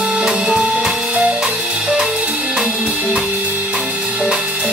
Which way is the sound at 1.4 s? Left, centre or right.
Centre.